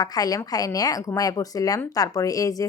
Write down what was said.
খাইলাম, খাই নিয়ে ঘুমাইয়া পড়ছিলাম। তারপরে এই যে।